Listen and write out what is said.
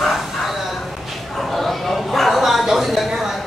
Chỗ sinh nhật nha.